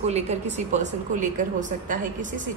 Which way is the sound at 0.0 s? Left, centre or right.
Right.